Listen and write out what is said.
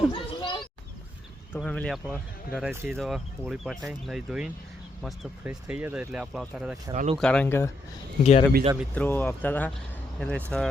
તો ફેમિલી, આપણો ઘરેથી તો હોળી પટાઈ, નહીં ધોઈને મસ્ત ફ્રેશ થઈ ગયા હતા, એટલે આપણે આવતા હતા ખેરાલુ, કારણ કે ઘેરે બીજા મિત્રો આવતા હતા એટલે.